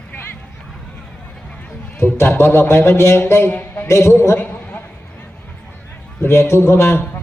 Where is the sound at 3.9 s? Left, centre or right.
Left.